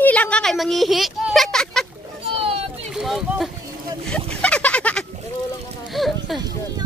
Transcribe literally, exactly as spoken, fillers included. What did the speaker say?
Lang ka kay mangihi.